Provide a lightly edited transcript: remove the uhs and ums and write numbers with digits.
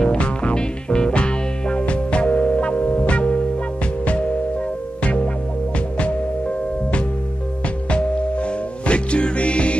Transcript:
Victory.